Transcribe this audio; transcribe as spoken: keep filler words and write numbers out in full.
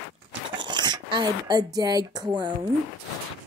I'm a dead clone.